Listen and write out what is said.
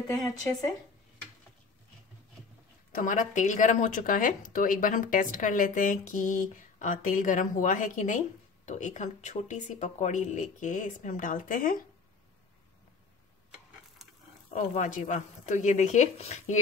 लेते हैं अच्छे से। तो हमारा तेल गरम हो चुका है, तो एक बार हम टेस्ट कर लेते हैं कि तेल गरम हुआ है कि नहीं। तो एक हम छोटी सी पकौड़ी लेके इसमें हम डालते हैं। ओह वाह जी वाह, तो ये देखिए ये